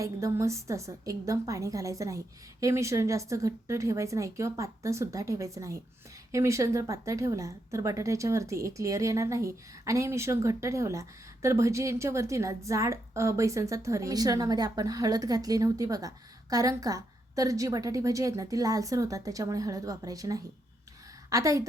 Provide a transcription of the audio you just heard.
एकदम मस्त असं, एकदम पाणी घालायचं नाही. हे मिश्रण जास्त घट्ट ठेवायचं नाही किंवा पातळसुद्धा ठेवायचं नाही. हे मिश्रण जर पातळ ठेवला तर बटाट्याच्या वरती एक लेअर येणार नाही आणि हे मिश्रण घट्ट ठेवला तर भजींच्या वरती ना जाड बेसनचा थर. मिश्रणामध्ये आपण हळद घातली नव्हती बघा, कारण का तर जी बटाटी भजी आहेत ना ती लालसर होतात, त्याच्यामुळे हळद वापरायची नाही. आता इथं.